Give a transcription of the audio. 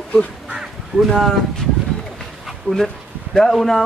Una.